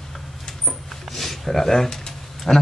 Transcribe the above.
Put that there. And